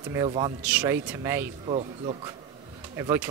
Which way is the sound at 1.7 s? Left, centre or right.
Centre.